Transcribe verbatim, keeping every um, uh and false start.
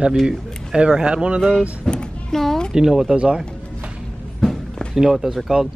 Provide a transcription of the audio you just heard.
Have you ever had one of those? No. Do you know what those are? Do you know what those are called?